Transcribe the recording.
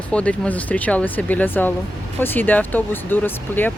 Ходить, ми зустрічалися біля залу. Ось йде автобус Дурас Плєп.